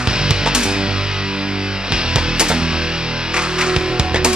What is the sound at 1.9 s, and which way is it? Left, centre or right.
Music, right.